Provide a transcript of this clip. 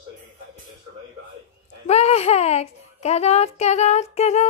เร็กซ์กระโดดกระโดดกระโด